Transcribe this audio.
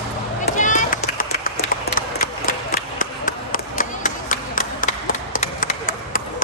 Good job.